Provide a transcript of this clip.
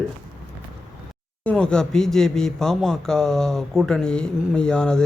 திமுக, BJP, PMK கூட்டணியானது.